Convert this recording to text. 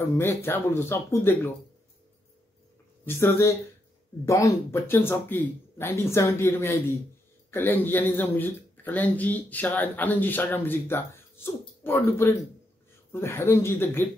अब मैं क्या बोलूँ दोस्तों, आप खुद देख लो। जिस तरह से डॉन बच्चन साहब की 1978 में आई थी, कल्याण जी यानी म्यूजिक, कल्याण जी शाह, आनंद जी शाह का म्यूजिक था, super duper. Helen ji the great.